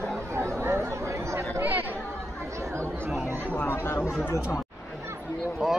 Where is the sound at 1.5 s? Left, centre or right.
Right.